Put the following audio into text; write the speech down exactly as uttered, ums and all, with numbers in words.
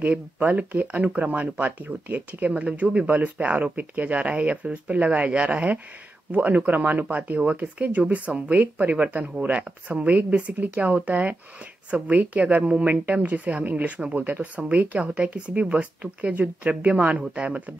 गए बल के अनुक्रमानुपाती होती है, ठीक है। मतलब जो भी बल उस पर आरोपित किया जा रहा है या फिर उस पर लगाया जा रहा है वो अनुक्रमानुपाती होगा किसके, जो भी संवेग परिवर्तन हो रहा है। अब संवेग बेसिकली क्या होता है, संवेग के अगर मोमेंटम जिसे हम इंग्लिश में बोलते हैं, तो संवेग क्या होता है, किसी भी वस्तु के जो द्रव्यमान होता है, मतलब।